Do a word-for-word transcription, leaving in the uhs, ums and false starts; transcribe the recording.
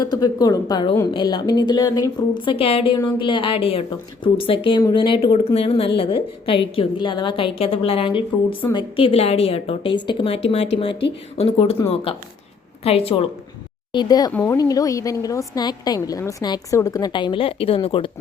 പൊയ്ക്കോളും പഴവും എല്ലാം. പിന്നെ ഇതിൽ എന്തെങ്കിലും ഫ്രൂട്ട്സൊക്കെ ആഡ് ചെയ്യണമെങ്കിൽ ആഡ് ചെയ്യാം കേട്ടോ. ഫ്രൂട്ട്സൊക്കെ മുഴുവനായിട്ട് കൊടുക്കുന്നതാണ് നല്ലത് കഴിക്കുമെങ്കിൽ. അഥവാ കഴിക്കാത്ത പിള്ളേരാണെങ്കിൽ ഫ്രൂട്ട്സും ഒക്കെ ഇതിൽ ആഡ് ചെയ്യാം കേട്ടോ. ടേസ്റ്റൊക്കെ മാറ്റി മാറ്റി മാറ്റി ഒന്ന് കൊടുത്ത് നോക്കാം, കഴിച്ചോളും. ഇത് മോർണിംഗിലോ ഈവനിങ്ങിലോ സ്നാക്ക് ടൈമിൽ, നമ്മൾ സ്നാക്സ് കൊടുക്കുന്ന ടൈമിൽ ഇതൊന്ന് കൊടുത്ത്.